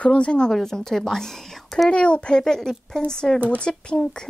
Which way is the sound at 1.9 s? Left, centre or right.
Left.